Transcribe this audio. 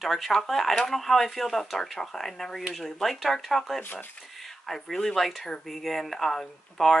Dark chocolate. I don't know how I feel about dark chocolate. I never usually like dark chocolate, but I really liked her vegan bar.